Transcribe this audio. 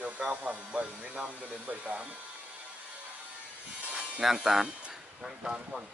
Chiều cao khoảng 75 cho đến 78. Ngang tán. Ngang tán khoảng.